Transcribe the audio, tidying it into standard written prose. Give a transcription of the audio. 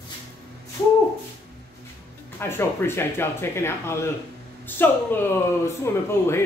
Whew. I sure appreciate y'all checking out my little solar swimming pool here.